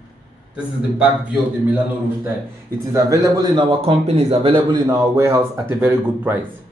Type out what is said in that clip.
This is the back view of the Milano roof tile. It is available in our company, it's available in our warehouse at a very good price.